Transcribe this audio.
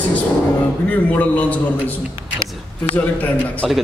6 पनि model lunch गर्दैछौँ। त्यो चाहिँ अलिक टाइम लाग्छ। अलिकति।